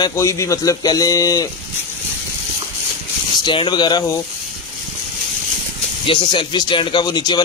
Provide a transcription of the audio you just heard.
कोई भी मतलब कह लें स्टैंड वगैरह हो, जैसे सेल्फी स्टैंड का वो नीचे वाला।